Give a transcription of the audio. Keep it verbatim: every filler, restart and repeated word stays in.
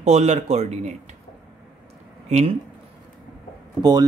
Polar coordinate, in polar.